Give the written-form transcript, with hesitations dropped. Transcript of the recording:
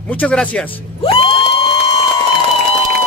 Muchas gracias.